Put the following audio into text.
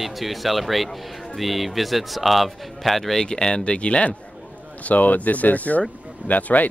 To celebrate the visits of Padraig and Guylaine. So this is backyard. That's right.